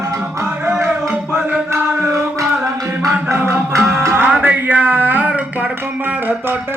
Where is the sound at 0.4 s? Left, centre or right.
Right.